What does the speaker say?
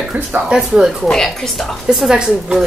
Kristoff. That's really cool. I got Kristoff. This one's actually really